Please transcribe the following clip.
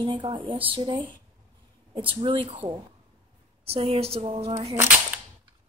I got yesterday. It's really cool. So here's the balls right here.